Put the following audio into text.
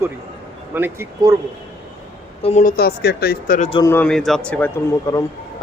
করি, মানে কি করব। তো মূলত আজকে একটা ইফতারের জন্য আমি যাচ্ছি বাইতুল মোকাররম।